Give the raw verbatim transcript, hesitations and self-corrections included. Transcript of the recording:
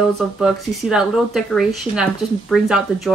Of books, you see that little decoration that just brings out the joy.